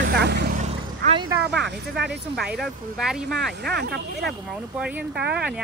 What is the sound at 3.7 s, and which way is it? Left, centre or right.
Speech, right.